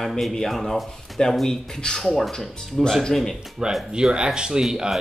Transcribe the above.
Maybe, I don't know, that we control our dreams, lucid dreaming. Right. You're actually